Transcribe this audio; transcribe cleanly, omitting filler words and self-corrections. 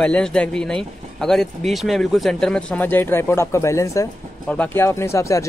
Balanced है कि नहीं। अगर बीच में बिल्कुल सेंटर में तो समझ जाइए ट्राइपॉड आपका बैलेंस है, और बाकी आप अपने हिसाब से।